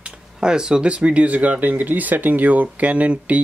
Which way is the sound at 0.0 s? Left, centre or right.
Centre.